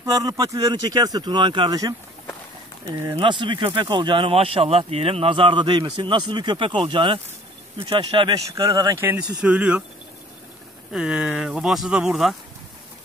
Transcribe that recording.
Ayaklarını, patilerini çekerse Tunahan kardeşim, nasıl bir köpek olacağını maşallah diyelim, nazar da değmesin. Nasıl bir köpek olacağını 3 aşağı 5 yukarı zaten kendisi söylüyor. Babası da burada.